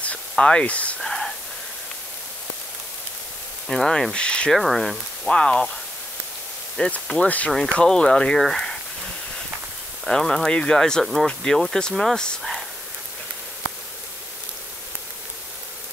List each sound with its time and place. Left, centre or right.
0.0 s speech: centre
1.0 s whispering: centre
3.6 s speech: centre
4.5 s speech: centre
5.3 s speech: centre
6.8 s speech: centre
7.8 s speech: centre
10.0 s speech: centre